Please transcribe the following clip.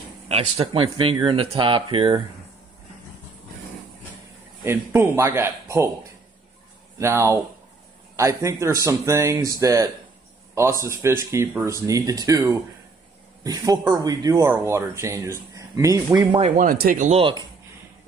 I stuck my finger in the top here, and boom, I got poked. Now, I think there's some things that us as fish keepers need to do before we do our water changes. We might want to take a look.